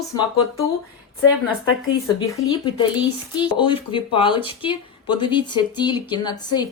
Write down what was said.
Смакоту. Це в нас такий собі хліб італійський, оливкові палички. Подивіться тільки на цей.